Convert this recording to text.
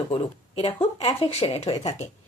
করুক, এরা খুব অ্যাফেকশনেট হয়ে থাকে।